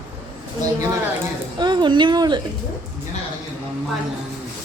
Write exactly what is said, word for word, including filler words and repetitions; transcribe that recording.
ഇങ്ങനെ കറങ്ങിയായിരുന്നു. ആ, ഉണ്ണിമോള്. ഇങ്ങനെ കറങ്ങിയായിരുന്നു അമ്മ, ഞാൻ.